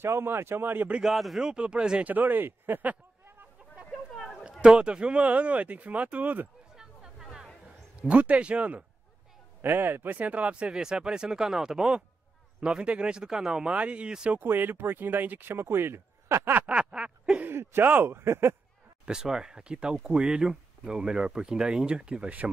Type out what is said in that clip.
Tchau, Mari. Tchau, Maria. Obrigado, viu, pelo presente. Adorei. Tô filmando, ué. Tem que filmar tudo. Gutejano. É, depois você entra lá pra você ver. Você vai aparecer no canal, tá bom? Nova integrante do canal, Mari e seu coelho, porquinho da Índia, que chama coelho. Tchau! Pessoal, aqui tá o coelho, ou melhor, porquinho da Índia, que vai chamar.